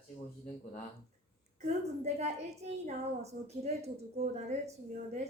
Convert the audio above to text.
같이 보시는구나. 그 군대가 일제히 나아와서 길을 도두고 나를 치며 내.